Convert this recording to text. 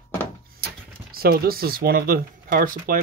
So this is one of the power supply